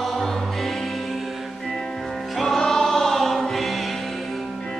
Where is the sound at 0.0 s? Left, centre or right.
Centre.